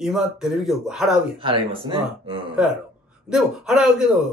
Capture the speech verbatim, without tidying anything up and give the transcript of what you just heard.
今テレビ局は払うやん。払いますね。うん。そうやろ。でも払うけど。